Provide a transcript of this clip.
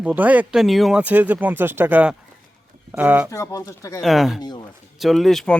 বোধহয় একটা নিয়ম আছে যে 50 টাকা, 40 টাকা 50 টাকা নিয়ম আছে। 40।